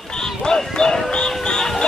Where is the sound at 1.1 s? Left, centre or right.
Left.